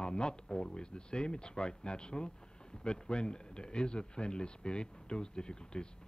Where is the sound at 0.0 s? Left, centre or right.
Left.